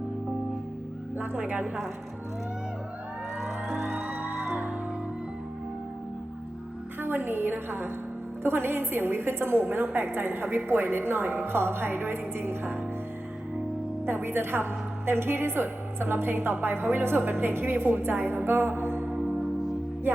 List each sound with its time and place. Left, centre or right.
1.2 s speech: right
3.9 s music: centre
7.0 s a woman's voice: right
14.0 s a woman's voice: right
19.3 s music: centre